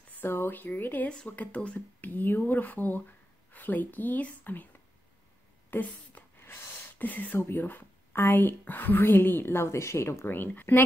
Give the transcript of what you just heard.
So here it is. Look at those beautiful flakies. I mean, this is so beautiful. I really love this shade of green.